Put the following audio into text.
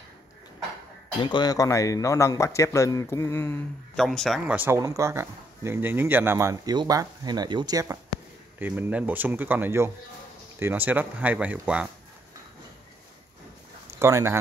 Những con này nó nâng bát chép lên cũng trong sáng và sâu lắm các bác ạ. Những dàn nào mà yếu bát hay là yếu chép thì mình nên bổ sung cái con này vô thì nó sẽ rất hay và hiệu quả. Con này là hàng.